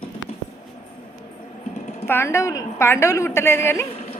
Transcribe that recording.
పాండవులు పుట్టలేదు కానీ.